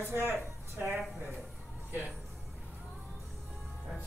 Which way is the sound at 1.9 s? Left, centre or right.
Right.